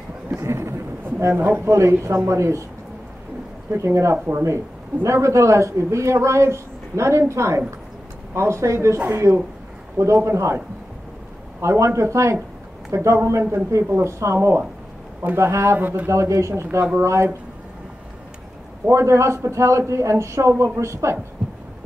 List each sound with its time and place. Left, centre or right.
0.3 s a sound: right
1.3 s speech: right
1.7 s speech: right
3.7 s speech: right
11.6 s speech: right
18.9 s speech: right